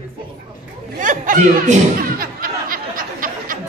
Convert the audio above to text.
Dick.